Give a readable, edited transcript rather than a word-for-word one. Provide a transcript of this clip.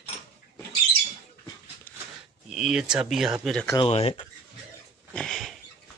ये चाबी यहाँ पे रखा हुआ है।